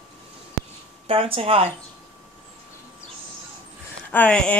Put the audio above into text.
Baron, say hi. Alright.